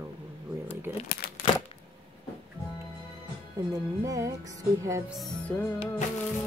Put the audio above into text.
Really good. And then next we have some